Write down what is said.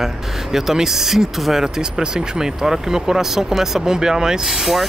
E eu também sinto, velho, eu tenho esse pressentimento. A hora que meu coração começa a bombear mais forte,